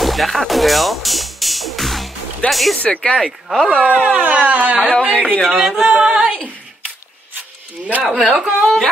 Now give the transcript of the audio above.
Daar gaat het wel. Daar is ze, kijk. Hallo. Hallo Mirjam. Hoi. Nou. Welkom. Ja.